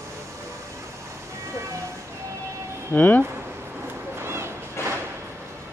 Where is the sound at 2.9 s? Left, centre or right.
Left.